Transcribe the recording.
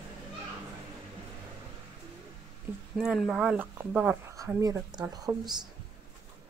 2 معالق كبار خميرة الخبز.